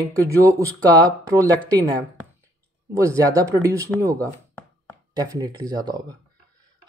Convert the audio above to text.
कि जो उसका प्रोलैक्टिन है वो ज़्यादा प्रोड्यूस नहीं होगा? डेफिनेटली ज़्यादा होगा।